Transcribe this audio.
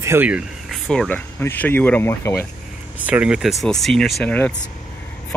Hilliard, Florida. Let me show you what I'm working with. Starting with this little senior center. That's